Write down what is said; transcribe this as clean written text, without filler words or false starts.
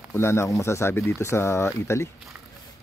Wala na akong masasabi dito sa Italy.